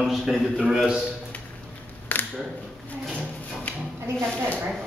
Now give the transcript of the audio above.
I'm just gonna get the rest. Okay. I think that's it, right?